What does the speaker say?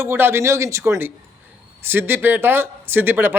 కూడా వినియోగించుకోండి. సిద్దిపేట.